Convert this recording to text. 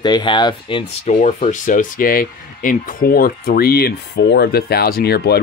They have in store for Sosuke in Cour 3 and 4 of the Thousand Year Blood